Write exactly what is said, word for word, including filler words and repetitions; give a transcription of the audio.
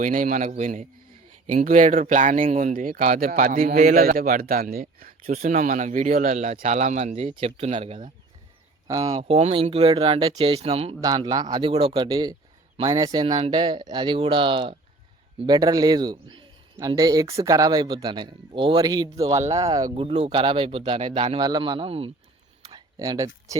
పోయినాయి మనకు పోయినాయి. ఇంక్యుబేటర్ ప్లానింగ్ ఉంది, కాకపోతే పదివేలు అయితే పడుతుంది. చూస్తున్నాం మనం వీడియోలలో చాలామంది చెప్తున్నారు కదా. హోమ్ ఇంక్యుబేటర్ అంటే చేసినాం దాంట్లో, అది కూడా ఒకటి మైనస్ ఏంటంటే అది కూడా బెటర్ లేదు. అంటే ఎగ్స్ ఖరాబ్ అయిపోతున్నాయి, ఓవర్ హీట్ వల్ల గుడ్లు ఖరాబ్ అయిపోతున్నాయి. దానివల్ల మనం అంటే.